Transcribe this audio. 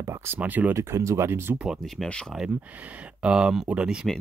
Bugs. Manche Leute können sogar dem Support nicht mehr schreiben oder nicht mehr.